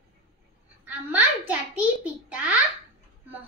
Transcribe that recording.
আমার জাতির পিতা।